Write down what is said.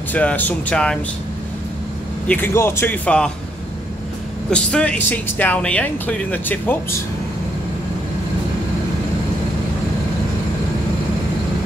Sometimes you can go too far. There's 30 seats down here, including the tip-ups.